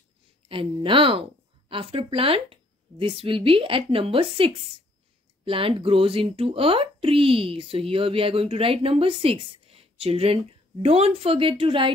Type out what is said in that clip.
And now, after plant, this will be at number 6. Plant grows into a tree. So here we are going to write number 6. Children, don't forget to write.